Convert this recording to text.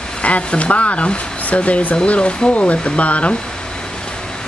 At the bottom, so there's a little hole at the bottom.